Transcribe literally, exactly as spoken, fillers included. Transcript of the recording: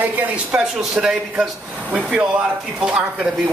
Make any specials today because we feel a lot of people aren't gonna be.